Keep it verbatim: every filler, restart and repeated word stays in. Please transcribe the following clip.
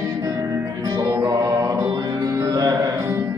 Püüdis oga rulle.